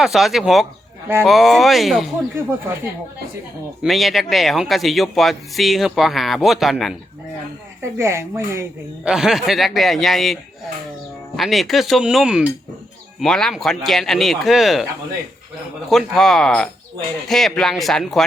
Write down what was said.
ศ. 16 แม่น โอ้ย ดอกคูณคือ พ.ศ. 16 แม่ใหญ่ดักแด้ของกะสิอยู่ ป.4 คือ ป.5 บ่ตอนนั้น แม่น ดักแด้ไม่ใหญ่ถึง เออ ดักแด้ใหญ่ เออ อันนี้คือซุมนุมหมอลำขอนแก่น อันนี้คือคุณพ่อเทพรังสรรค์ขวั